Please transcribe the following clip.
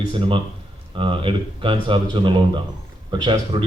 ഈ സിനിമ എടുക്കാൻ സാധിച്ചു എന്നുള്ളതുകൊണ്ടാണ്. പക്ഷേ ആസ് പ്രൊഡ്യൂസർ.